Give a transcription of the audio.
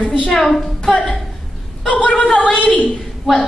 The show. But what about that lady? What